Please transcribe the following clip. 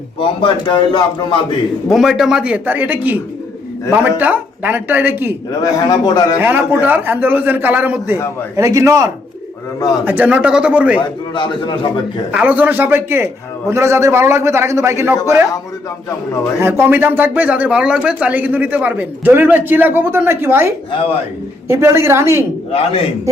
বোম্বাইটা হইলো আপনার মাদি। বোম্বাইটা মাদি। তার এটা কি বামেরটা, ডানেরটা এটা কি? এটা ভাই হেনা পোটার। হ্যানা পোটার অ্যান্ডালুজিয়ান কালারের মধ্যে। হ্যাঁ ভাই। এটা কি নর? ওটা নর। আচ্ছা, নরটা কত পড়বে? ভাই, দুটোটা আলোচনা সাপেক্ষে। আলোচনা সাপেক্ষে। হ্যাঁ ভাই। বন্ধুরা, যাদের ভালো লাগবে তারা কিন্তু বাইকে নক করে। আমরি দাম চামু না ভাই। হ্যাঁ, কমই দাম থাকবে, যাদের ভালো লাগবে চালিয়ে কিন্তু নিতে পারবেন। জলিল ভাই, চিলা কবুতর নাকি ভাই? হ্যাঁ ভাই। এই পেয়ারটা কি রানিং? রানিং।